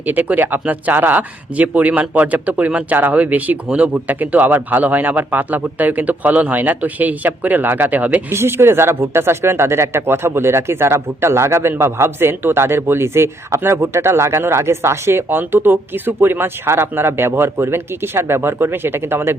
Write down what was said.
এতে করে আপনার চারা যে পরিমাণ পর্যাপ্ত পরিমাণ চারা হবে, বেশি ঘন ভুট্টা কিন্তু আবার ভালো হয় না, আবার পাতলা ভুট্টায়ও কিন্তু ফলন হয় না। তো সেই হিসাব করে লাগাতে হবে। বিশেষ করে যারা ভুট্টা চাষ করেন তাদের একটা কথা বলে রাখি, যারা ভুট্টা লাগাবেন বা ভাবছেন তো তাদের বলি যে আপনারা ভুট্টাটা লাগানোর আগে চাষে অন্তত কিছু পরিমাণ সার আপনারা ব্যবহার করবেন। কি কি সার ব্যবহার করবেন সেটা কিন্তু আমাদের